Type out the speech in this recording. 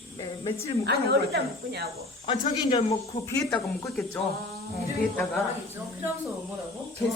며칠 묶어놓은 것 아니 어디다 같아요. 묶으냐고. 아, 저기 이제 뭐 그 비에다가 묶었겠죠. 아. 비에다가. 뭐라고? 프랑스어 뭐라고?